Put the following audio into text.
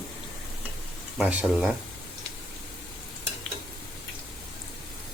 মাশাআল্লাহ।